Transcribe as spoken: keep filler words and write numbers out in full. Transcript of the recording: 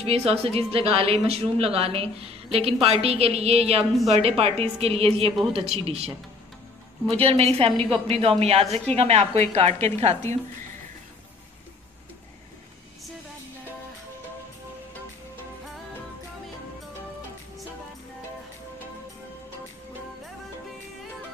भी सॉसेजेस लगा लें, मशरूम लगा लें, लेकिन पार्टी के लिए या बर्थडे पार्टीज़ के लिए ये बहुत अच्छी डिश है। मुझे और मेरी फैमिली को अपनी दुआ में याद रखिएगा। मैं आपको एक काट के दिखाती हूँ।